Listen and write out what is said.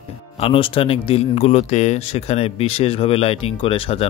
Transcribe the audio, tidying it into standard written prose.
আনুষ্ঠানিক দিনগুলোতে সেখানে বিশেষভাবে লাইটিং করে সাজানো।